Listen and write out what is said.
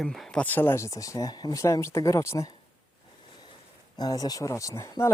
Patrzę, leży coś, nie? Myślałem, że tegoroczny, ale zeszłoroczny. No ale